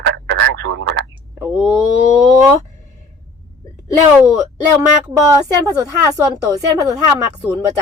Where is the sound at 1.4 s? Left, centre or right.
Centre.